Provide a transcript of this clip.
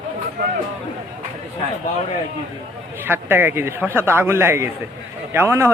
60 টাকা কেজি। শশা তো আগুন লাগে গেছে। এমনও।